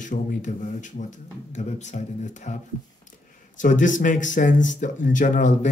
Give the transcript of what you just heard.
Show me The Verge, what the website in the tab. So this makes sense in general.